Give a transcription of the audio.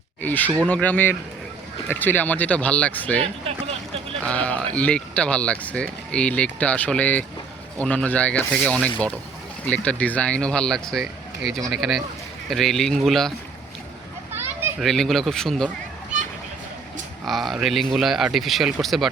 এই সুবর্ণগ্রামের অ্যাকচুয়ালি আমার যেটা ভাল লাগছে, লেকটা ভাল লাগছে। এই লেকটা আসলে অন্যান্য জায়গা থেকে অনেক বড়। লেকটার ডিজাইনও ভাল লাগছে। এই যেমন এখানে রেলিংগুলো খুব সুন্দর। আর রেলিংগুলো আর্টিফিশিয়াল করছে, বাট।